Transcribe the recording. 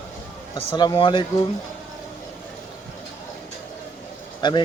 আসসালামু আলাইকুম। আমি।